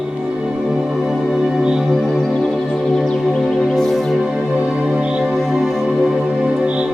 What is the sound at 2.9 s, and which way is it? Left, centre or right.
Music, centre.